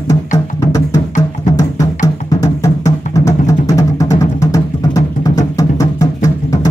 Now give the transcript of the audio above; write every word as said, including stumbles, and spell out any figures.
(no speech)